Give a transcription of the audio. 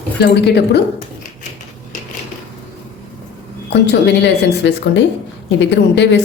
ఇలా ఉడికేటప్పుడు కొంచెం వెనిలా ఎసెన్స్ వేసుకోండి. మీ దగ్గర ఉంటే.